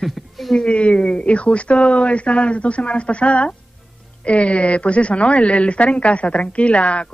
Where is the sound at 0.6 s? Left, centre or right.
Left.